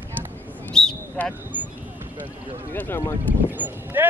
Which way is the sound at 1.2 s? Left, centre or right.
Centre.